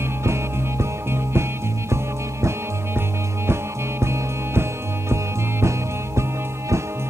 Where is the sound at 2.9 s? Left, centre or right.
Right.